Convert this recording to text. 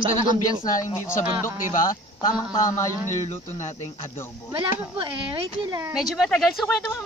Ganda ng ambience natin dito sa bundok, di ba? Tamang-tama yung niluluto nating adobo. Wala pa po eh. Wait nyo lang. Medyo matagal. So, kwento mo.